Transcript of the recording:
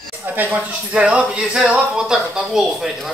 Опять мальчишки взяли лапу, и взяли лапу вот так вот на голову, смотрите, на